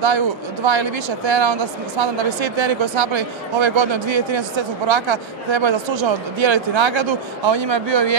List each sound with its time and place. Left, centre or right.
0.7 s speech: right